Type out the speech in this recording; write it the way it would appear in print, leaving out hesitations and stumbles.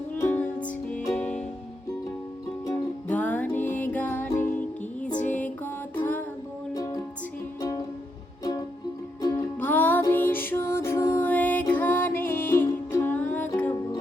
দুলছে, গানে গানে কি যে কথা বলছে। ভাবি শুধু এখানে থাকবো।